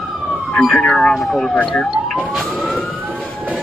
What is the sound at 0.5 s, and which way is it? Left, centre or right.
Speech, centre.